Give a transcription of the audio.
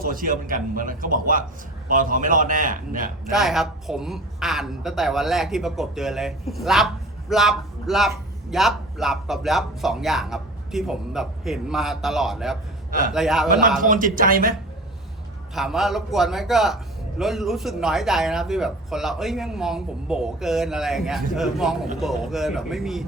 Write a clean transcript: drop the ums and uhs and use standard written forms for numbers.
โซเชียลเหมือนกันเขาบอกว่าปตทไม่รอดแน่เนี่ย ใช่ครับ ผมอ่านตั้งแต่วันแรกที่ประกบเจอเลย รับรับรับยับหลับกับยับสองอย่างครับ ที่ผมแบบเห็นมาตลอดเลยครับระยะเวลา มันบั่นทอนจิตใจไหม ถามว่ารบกวนไหมก็รู้สึกน้อยใจนะครับที่แบบคนเราเอ้ยแม่งมองผมโบเกินอะไรอย่างเงี้ยเออมองผมโบเกินแบบไม่มี